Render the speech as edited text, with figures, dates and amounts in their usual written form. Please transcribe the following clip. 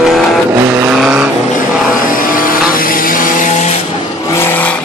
(no speech)